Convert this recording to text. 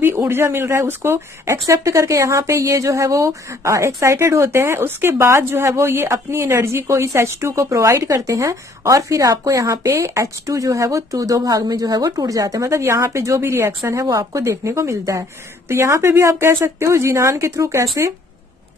भी ऊर्जा मिल रहा है उसको एक्सेप्ट करके यहाँ पे ये जो है वो एक्साइटेड होते हैं। उसके बाद जो है वो ये अपनी एनर्जी को इस H2 को प्रोवाइड करते हैं और फिर आपको यहाँ पे H2 जो है वो दो भाग में जो है वो टूट जाता है। मतलब यहाँ पे जो भी रिएक्शन है वो आपको देखने को मिलता है। तो यहाँ पे भी आप कह सकते हो जीनान के थ्रू कैसे।